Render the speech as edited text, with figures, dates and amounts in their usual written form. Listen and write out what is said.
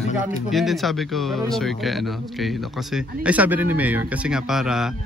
Yun din sabi ko, sir, kay Doc. Kasi, ay sabi rin ni Mayor, kasi nga para